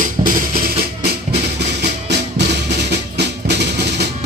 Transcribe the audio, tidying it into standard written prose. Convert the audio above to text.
(no speech)